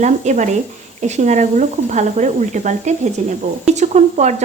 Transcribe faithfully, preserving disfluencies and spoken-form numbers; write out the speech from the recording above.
এবারে এই সিঙ্গারাগুলো খুব ভালো করে উল্টে পাল্টে ভেজে নেব। কিছুক্ষণ পর।